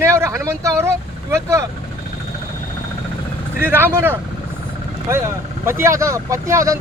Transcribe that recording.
ಅವರು ಹನುಮಂತ ಅವರು ಇವತ್ತು ಶ್ರೀರಾಮನ ಪತಿಯಾದಂಥ.